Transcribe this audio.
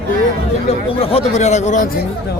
তোমরা কত করে একটা গরু আনছেন?